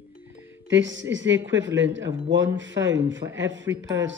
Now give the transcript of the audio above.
This is the equivalent of one phone for every person.